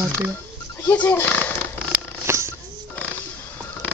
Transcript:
Forgetting.